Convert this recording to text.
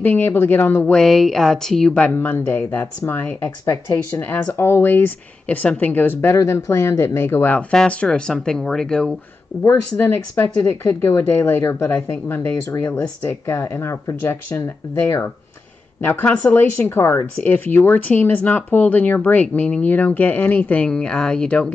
Being able to get on the way to you by Monday. That's my expectation. As always, if something goes better than planned, it may go out faster. If something were to go worse than expected, it could go a day later, but I think Monday is realistic in our projection there. Now, consolation cards. If your team is not pulled in your break, meaning you don't get anything, you don't